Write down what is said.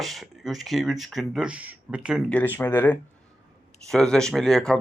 3 gündür bütün gelişmeleri sözleşmeliye.